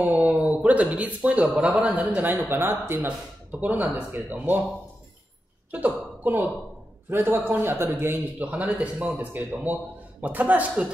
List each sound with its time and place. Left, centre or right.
0.0 s a man's voice: centre
5.7 s a man's voice: right
8.5 s a man's voice: centre